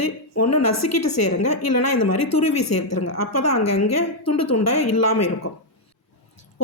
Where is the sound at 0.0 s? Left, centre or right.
Left.